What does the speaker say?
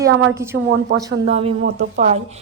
আমার কিছু মন পছন্দ আমি মতো পাই।